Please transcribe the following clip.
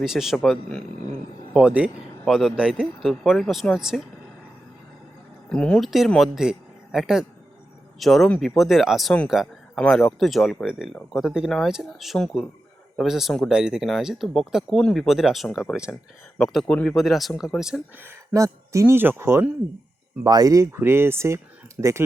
বিশেষ্য পদে, পদ অধ্যায়তে। তো পরের প্রশ্ন হচ্ছে, মুহূর্তের মধ্যে একটা চরম বিপদের আশঙ্কা আমার রক্ত জল করে দিল। কোথা থেকে নেওয়া হয়েছে না শঙ্কুর, প্রফেসর শঙ্কুর ডায়েরি থেকে নেওয়া হয়েছে। তো বক্তা কোন বিপদের আশঙ্কা করেছেন? বক্তা কোন বিপদের আশঙ্কা করেছেন না তিনি যখন বাইরে ঘুরে এসে দেখলেন।